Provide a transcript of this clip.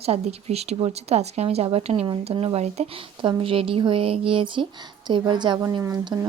চারদিকে বৃষ্টি পড়ছে। তো আজকে আমি যাবো একটা নিমন্ত্রণ বাড়িতে। তো আমি রেডি হয়ে গিয়েছি, তো এবার যাব নিমন্ত্রণ।